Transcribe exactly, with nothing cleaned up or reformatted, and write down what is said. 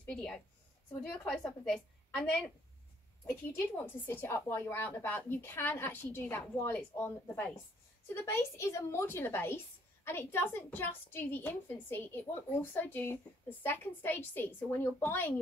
Video. So we'll do a close-up of this, and then if you did want to sit it up while you're out and about, you can actually do that while it's on the base. So the base is a modular base, and it doesn't just do the infant seat, it will also do the second stage seat. So when you're buying